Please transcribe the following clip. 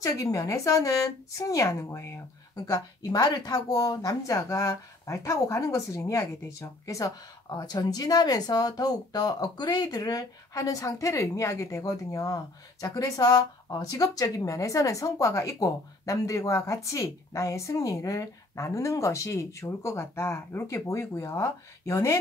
적인 면에서는 승리하는 거예요. 그러니까 이 말을 타고 남자가 말 타고 가는 것을 의미하게 되죠. 그래서 전진하면서 더욱더 업그레이드를 하는 상태를 의미하게 되거든요. 자, 그래서 직업적인 면에서는 성과가 있고 남들과 같이 나의 승리를 나누는 것이 좋을 것 같다. 이렇게 보이고요. 연애.